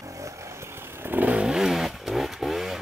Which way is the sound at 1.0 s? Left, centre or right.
Right.